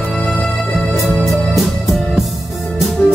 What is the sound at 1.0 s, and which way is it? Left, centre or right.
Music, centre.